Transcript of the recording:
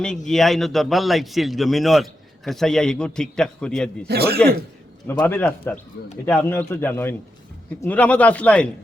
আমি গিয়া ইনো দরবার লাগছিল জমিনর খেসাইয়া হিগু ঠিকঠাক করিয়া দিছি। ওই যে নবাবের রাস্তা, এটা আপনারা তো জানেন। নুর আহমদ আসলাইন।